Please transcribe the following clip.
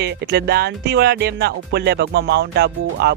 એટલે દાંતીવાડા ડેમના ઉપરલા ભાગમાં માઉન્ટ આબુ.